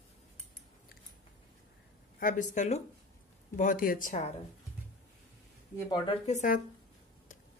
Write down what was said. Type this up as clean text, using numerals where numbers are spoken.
अब इसका लुक बहुत ही अच्छा आ रहा है। ये बॉर्डर के साथ।